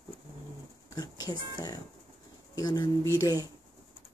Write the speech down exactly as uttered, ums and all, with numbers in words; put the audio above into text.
음, 그렇게 했어요. 이거는 미래.